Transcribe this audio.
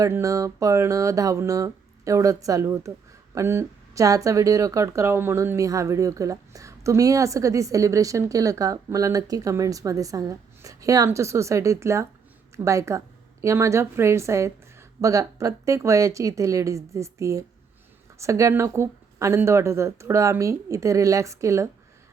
रडणं, पळणं, धावणं एवढंच चालू होतं. पण चहाचा व्हिडिओ रेकॉर्ड करावा म्हणून मी हा व्हिडिओ केला. तुम्ही असं कधी सेलिब्रेशन केलं का? मला नक्की कमेंट्समध्ये सांगा. हे आमच्या सोसायटीतल्या बायका, या माझ्या फ्रेंड्स आहेत. बघा, प्रत्येक वयाची इथे लेडीज दिसतीये. सगळ्यांना खूप आनंद वाटत होता. थोडं आम्ही इथे रिलॅक्स केलं.